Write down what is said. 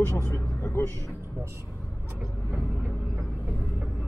Gauche ensuite, à gauche. ماشي.